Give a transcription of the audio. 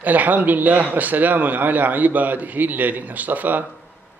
Elhamdülillah ve selamun ala ibadihi illezine istafa.